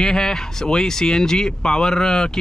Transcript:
ये है वही CNG power की।